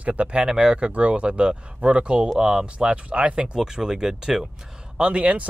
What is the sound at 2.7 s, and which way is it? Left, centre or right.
Speech, right.